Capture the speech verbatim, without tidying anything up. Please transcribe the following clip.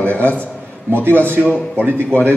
Legaz, motibazio politikoaren.